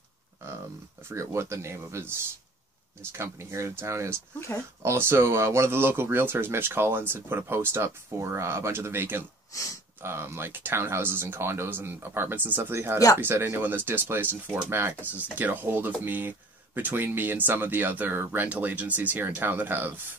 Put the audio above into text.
I forget what the name of his company here in town is. Okay. Also, one of the local realtors, Mitch Collins, had put a post up for a bunch of the vacant like townhouses and condos and apartments and stuff that he had up. He said anyone that's displaced in Fort Mac, get a hold of me. Between me and some of the other rental agencies here in town that have